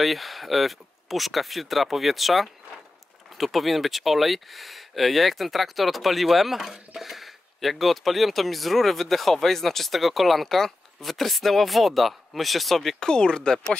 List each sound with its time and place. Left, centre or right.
0.0 s speech: centre
13.1 s speech: centre